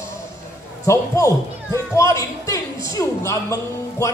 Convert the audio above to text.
总部提关林镇守岩门关。